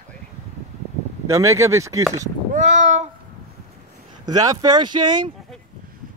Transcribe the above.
Don't make up excuses. Whoa! Is that fair, Shane?